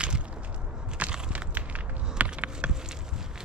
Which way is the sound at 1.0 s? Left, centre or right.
Right.